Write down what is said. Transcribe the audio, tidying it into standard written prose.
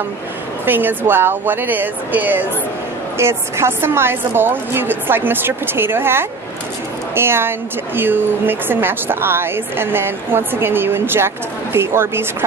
thing as well. What it is, is it's customizable. It's like Mr. Potato Head, and you mix and match the eyes, and then once again you inject the Orbeez